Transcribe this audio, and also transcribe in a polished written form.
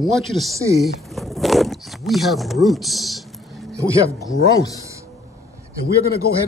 I want you to see is we have roots and we have growth. And we are going to go ahead.